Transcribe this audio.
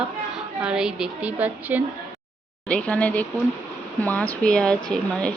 আর এই দেখতেই পাচ্ছেন, এখানে দেখুন মা শুয়ে আছে, মানে।